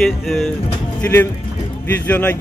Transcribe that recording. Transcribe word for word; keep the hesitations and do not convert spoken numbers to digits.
E, film vizyona.